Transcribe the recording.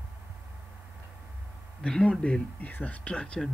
The model is a structured.